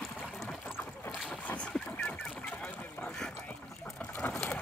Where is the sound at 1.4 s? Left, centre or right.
Centre.